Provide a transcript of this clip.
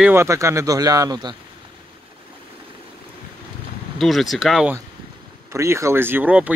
Ива така недоглянута. Дуже цікаво. Приїхали з Європи.